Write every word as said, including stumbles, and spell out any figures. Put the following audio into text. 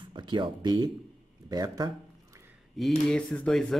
Aqui, ó, B, beta. E esses dois